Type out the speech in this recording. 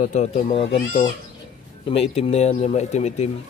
Ito, mga ganito. Yung may itim na yan, yung may itim-itim.